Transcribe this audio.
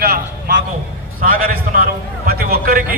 మాకు సహకరిస్తున్నారు. ప్రతి ఒక్కరికి.